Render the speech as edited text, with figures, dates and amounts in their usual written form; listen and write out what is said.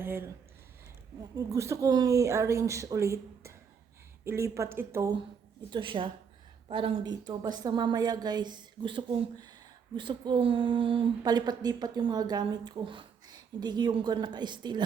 Dahil gusto kong i-arrange ulit. Ilipat ito. Ito siya. Parang dito. Basta mamaya guys, gusto kong palipat-lipat yung mga gamit ko. Hindi yung naka-stay lang.